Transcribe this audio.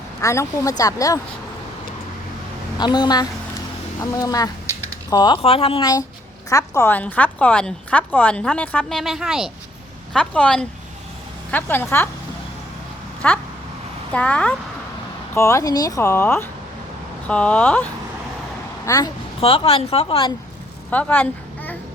น้องภูมาจับเร็ว เอามือมา เอามือมา ขอทำไง ครับก่อน ครับก่อน ครับก่อน ถ้าไม่ครับแม่ไม่ให้ ครับก่อน ครับก่อนครับ ครับจับ ขอทีนี้ขอ ขอ อ่ะ ขอก่อน ขอก่อน ขอก่อน